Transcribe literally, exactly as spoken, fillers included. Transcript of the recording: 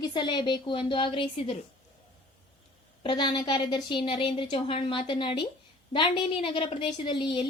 ಮುಗಿಸಲೇಬೇಕು ಎಂದು ಆಗ್ರಹಿಸಿದರು. ಪ್ರಧಾನ ಕಾರ್ಯದರ್ಶಿ ನರೇಂದ್ರ ಚೌಹಾಣ್ ಮಾತನಾಡಿ, ದಾಂಡೇಲಿ ನಗರ ಪ್ರದೇಶದಲ್ಲಿ ಎಲ್ಲಿ.